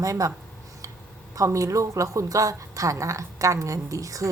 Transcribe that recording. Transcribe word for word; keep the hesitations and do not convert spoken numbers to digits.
ให้แบบ พอมีลูกแล้วคุณก็ฐานะการเงินดีขึ้น